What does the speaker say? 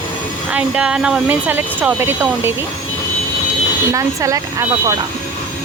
And ನಮ್ಮ ಮಮ್ಮಿನ ಸಲಕ್ಕೆ strawberry ತೊಗೊಂಡೀವಿ, ನನ್ನ ಸಲಕ್ಕೆ ಅವಕೋಡ.